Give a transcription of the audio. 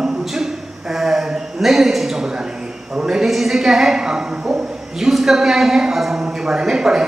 कुछ नई नई चीज़ों को जानेंगे और वो नई नई चीज़ें क्या है, हम उनको यूज़ करते आए हैं, आज हम उनके बारे में पढ़ेंगे।